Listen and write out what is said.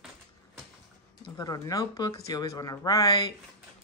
A little notebook, because you always want to write.